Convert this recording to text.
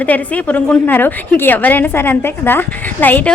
తెరిచి పురుముకుంటున్నారు. ఇంక ఎవరైనా సరే అంతే కదా, లైట్.